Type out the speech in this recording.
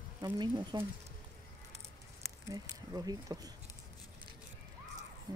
Los mismos son. ¿Ves? Rojitos.